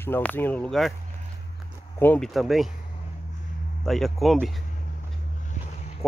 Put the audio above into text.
Finalzinho no lugar. Kombi também. Daí a Kombi.